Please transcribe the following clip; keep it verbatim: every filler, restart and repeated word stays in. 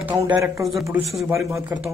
हूँ, डायरेक्टर्स और प्रोड्यूसर्स के बारे में बात करता हूँ।